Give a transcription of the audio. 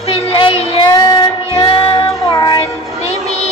في الأيام يا معلمي.